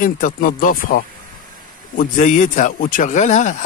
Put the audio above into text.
انت تنظفها وتزيتها وتشغلها.